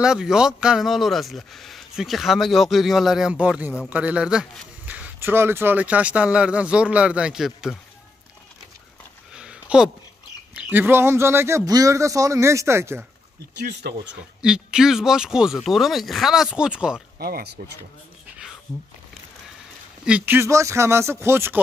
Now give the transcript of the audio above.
Yoqqanini olaverasizlar. Chunki hammaga yoqadiganlari ham bor deyman. Qaranglarda, chiroyli chiroyli kashtanlardan, zo'rlardan kelibdi. Xo'p, Ibrohimjon aka, bu yerda soni nechta aka? 200 ta qo'chqor. 200 bosh qo'zi, to'g'rimi? Hammasi qo'chqor. Hammasi qo'chqor. 200 bosh hammasi qo'chqor.